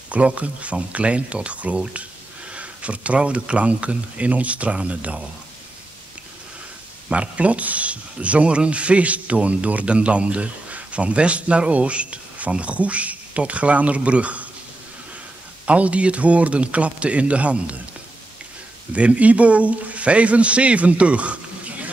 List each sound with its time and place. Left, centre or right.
0.1 s speech: right
7.1 s speech: right
15.6 s speech: right
18.9 s speech: right